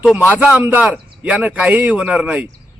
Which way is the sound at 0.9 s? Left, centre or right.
Centre.